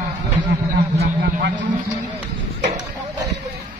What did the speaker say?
Tengah-tengah gelanggang maju.